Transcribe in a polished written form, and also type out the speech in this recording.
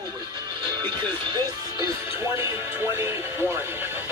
Because this is 2021.